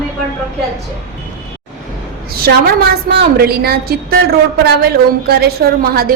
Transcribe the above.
પણ પ્રખ્યાત છે. શ્રાવણ માસમાં અમરેલીના ચિત્તલ રોડ પર આવેલ ઓમકારેશ્વર મહાદેવ.